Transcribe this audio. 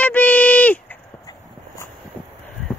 Abby!